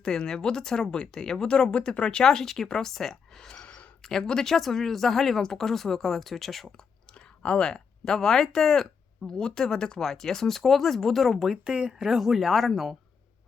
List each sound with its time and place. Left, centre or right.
0.0 s speech: centre
3.5 s a sound: left
4.2 s speech: left
4.4 s speech: centre
6.7 s speech: left
9.4 s speech: centre
11.5 s speech: right
11.9 s speech: centre